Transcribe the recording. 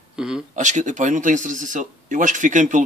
Acho que, epá, eu não tenho certeza se eu acho que fiquei pelo.